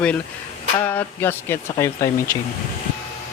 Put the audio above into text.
Wheel at gasket saka yung timing chain.